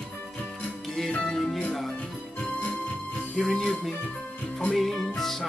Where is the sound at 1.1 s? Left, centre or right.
Left.